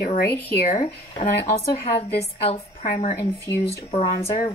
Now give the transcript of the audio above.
Right here. And then I also have this e.l.f. Primer Infused Bronzer.